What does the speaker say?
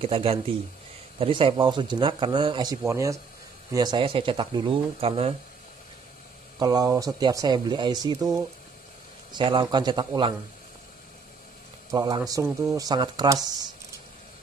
Kita ganti. Tadi saya pause sejenak karena IC powernya punya saya cetak dulu, karena kalau setiap saya beli IC itu saya lakukan cetak ulang. Kalau langsung tuh sangat keras.